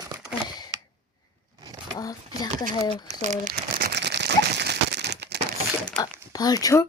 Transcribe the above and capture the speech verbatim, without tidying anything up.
Ay. Aa, bir dakika, hayır, yok, doğru. Pardon.